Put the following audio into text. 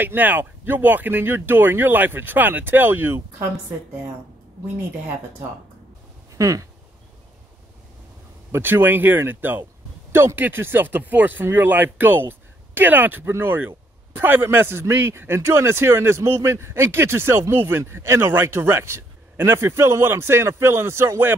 Right now, you're walking in your door and your life is trying to tell you, Come sit down. We need to have a talk. But you ain't hearing it though. Don't get yourself divorced from your life goals. Get entrepreneurial. Private message me and join us here in this movement and get yourself moving in the right direction. And if you're feeling what I'm saying or feeling a certain way